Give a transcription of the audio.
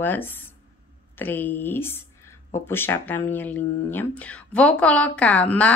Três. Vou puxar pra minha linha. Vou colocar